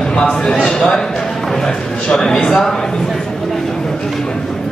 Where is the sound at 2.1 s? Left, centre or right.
Centre.